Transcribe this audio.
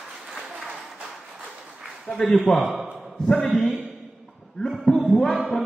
Ça veut dire quoi? Ça veut dire le pouvoir qu'on